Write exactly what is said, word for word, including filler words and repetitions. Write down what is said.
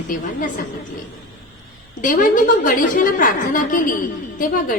देवांना सांगितले. देवांनी मग गणेशाला प्रार्थना केली तेव्हा.